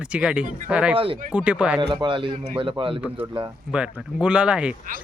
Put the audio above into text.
ची गाडी पळाली. कुठे पळाली? पळाली, पळाली मुंबईला पळाली, बिनजोडला. बर बर, गुलाल आहे.